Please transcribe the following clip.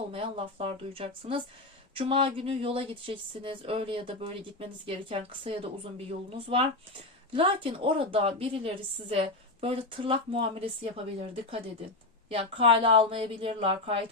Olmayan laflar duyacaksınız. Cuma günü yola gideceksiniz. Öyle ya da böyle gitmeniz gereken kısa ya da uzun bir yolunuz var. Lakin orada birileri size böyle tırlak muamelesi yapabilir. Dikkat edin. Yani kale almayabilir, lakayt.